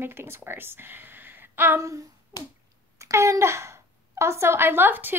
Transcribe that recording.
Make things worse. And also, I love to